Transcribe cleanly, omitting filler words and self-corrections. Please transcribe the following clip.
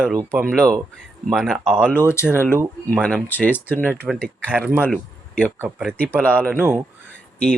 రూపంలో మన ఆలోచనలు, మనం చేస్తున్నటువంటి కర్మలు యొక్క ప్రతిఫలాలను ఈ.